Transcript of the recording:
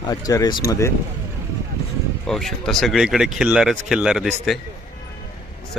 आजच्या रेसमध्ये पाहू शकता, सगळीकडे खिल्लारच खिल्लार दिसते.